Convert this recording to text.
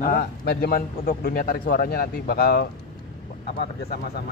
Manajemen untuk dunia tarik suaranya nanti bakal apa kerjasama sama.